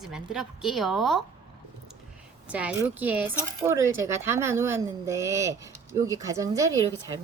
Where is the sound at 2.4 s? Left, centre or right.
Centre.